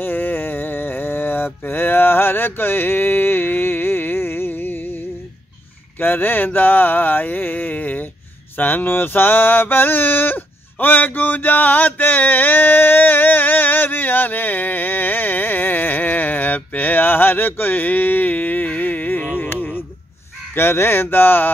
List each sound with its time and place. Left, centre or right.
0.0 s mantra: left
5.9 s a sound: left
20.5 s speech: left